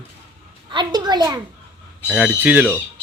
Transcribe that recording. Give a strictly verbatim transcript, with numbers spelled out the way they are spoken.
അടിപൊളിയാണ്. അതിന് അടിച്ചില്ലല്ലോ.